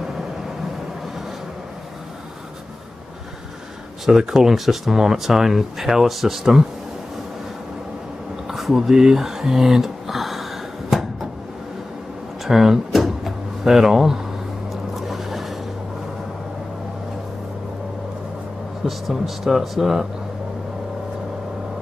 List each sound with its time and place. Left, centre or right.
4.0 s speech: centre
8.5 s a sound: centre
12.4 s drawer open or close: centre
14.7 s vehicle: centre
18.9 s speech: centre